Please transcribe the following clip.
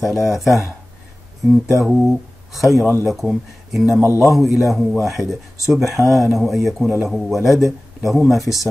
ثلاثة، انتهوا خيرا لكم، إنما الله إله واحد، سبحانه أن يكون له ولد، له ما في.